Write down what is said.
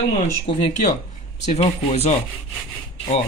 Uma escovinha aqui, ó. Pra você ver uma coisa, ó. Ó,